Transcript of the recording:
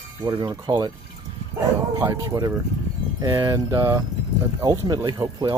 whatever you want to call it, pipes, whatever. And ultimately, hopefully,